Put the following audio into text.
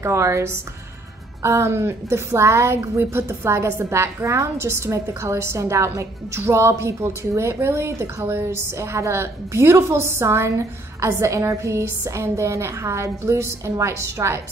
Ours. The flag, we put the flag as the background just to make the colors stand out, draw people to it, really. The colors, it had a beautiful sun as the inner piece, and then it had blue and white stripes.